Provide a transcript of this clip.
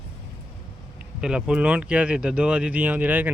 પેલા ફૂલ લોટ ક્યાં હતી તો દવા દીધી, ત્યાં સુધી રાખી.